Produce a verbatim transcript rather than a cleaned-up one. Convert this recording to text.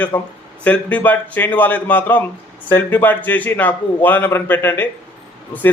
చేస్తాం. Self deposit చేయని వాళ్ళైతే మాత్రం సెల్ఫ్ డిపాజిట్ చేసి నాకు ఓలా నెంబర్ అని పెట్టండి.